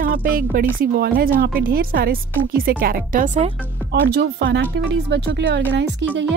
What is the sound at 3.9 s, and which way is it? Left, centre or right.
Speech, right.